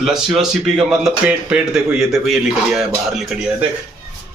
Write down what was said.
लस्सी वस्सी P का मतलब पेट पेट देखो, ये देखो, ये निकल आया, बाहर निकल आया, देख।